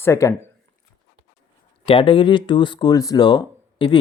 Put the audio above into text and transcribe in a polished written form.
Second. Category 2 స్కూల్స్లో ఇవి.